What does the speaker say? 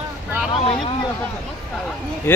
12 महिने. हे.